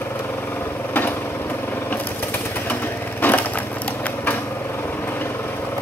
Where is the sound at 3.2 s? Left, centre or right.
Left.